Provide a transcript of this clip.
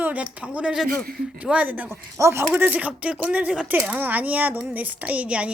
내 방구 냄새도 좋아야 된다고. 방구 냄새 갑자기 꽃 냄새 같아. 아니야, 넌 내 스타일이 아니야.